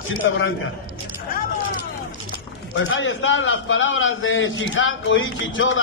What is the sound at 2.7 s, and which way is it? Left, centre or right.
A man's voice, left.